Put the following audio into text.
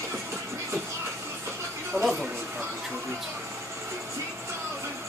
I love the Luke Harper tributes.